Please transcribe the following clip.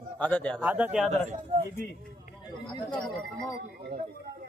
आदत आहे, आदत. आदत आहे, आदत. ये भी.